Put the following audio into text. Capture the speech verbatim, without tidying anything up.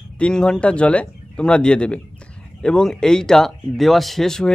তিন ঘন্টার জলে তোমরা দিয়ে দেবে এবং এইটা দেওয়া শেষ হয়ে।